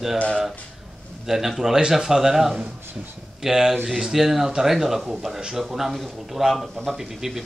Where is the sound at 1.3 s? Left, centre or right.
Centre.